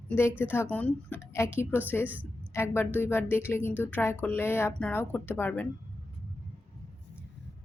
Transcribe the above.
দেখতে থাকুন, একই প্রসেস, একবার দুইবার দেখলে কিন্তু ট্রাই করলে আপনারাও করতে পারবেন।